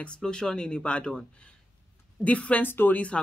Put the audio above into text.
Explosion in Ibadan. Different stories have